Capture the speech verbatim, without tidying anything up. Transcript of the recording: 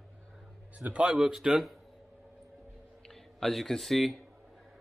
So the pipe work's done. As you can see,